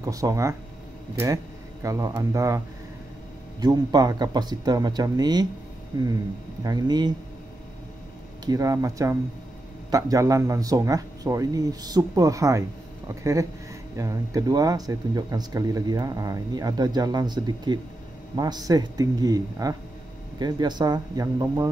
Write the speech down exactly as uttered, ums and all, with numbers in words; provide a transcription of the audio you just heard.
Kosong ah. Okey. Kalau anda jumpa kapasitor macam ni, hmm, yang ini kira macam tak jalan langsung ah. So ini super high. Okey. Yang kedua saya tunjukkan sekali lagi ah. Ha, ini ada jalan sedikit, masih tinggi ah. Okey, biasa yang normal.